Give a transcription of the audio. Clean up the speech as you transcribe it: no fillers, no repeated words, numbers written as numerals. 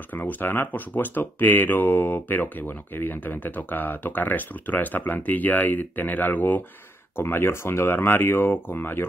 Que me gusta ganar, por supuesto, pero que bueno, que evidentemente toca reestructurar esta plantilla y tener algo con mayor fondo de armario, con mayor